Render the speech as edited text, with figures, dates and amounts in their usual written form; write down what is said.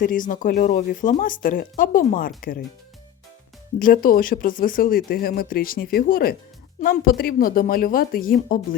Різнокольорові фломастери або маркери. Для того, щоб розвеселити геометричні фігури, нам потрібно домалювати їм обличчя.